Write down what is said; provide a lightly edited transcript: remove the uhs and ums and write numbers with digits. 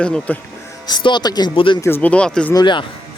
Встигнути 100 таких будинків збудувати з нуля.